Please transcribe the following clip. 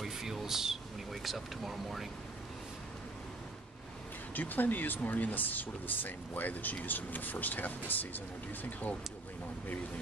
He feels when he wakes up tomorrow morning. Do you plan to use Marty in this sort of the same way that you used him in the first half of the season, or do you think you'll maybe lean